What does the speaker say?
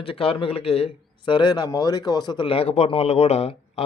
కార్మికులకి సరైన మౌలిక వసతులు లేకపోవడం వల్ల కూడా.